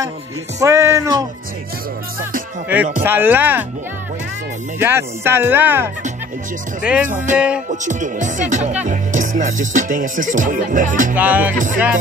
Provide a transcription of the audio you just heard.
Bueno, salá, ya salá, desde What you doing? It's not just a dance, it's a way of living.